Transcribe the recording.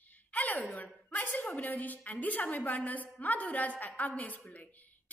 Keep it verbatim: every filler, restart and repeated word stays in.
Hello everyone, myself Abhinav Jish and these are my partners Madhav Raj and Agnes Pillai.